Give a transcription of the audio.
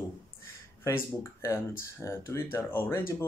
Facebook and Twitter already.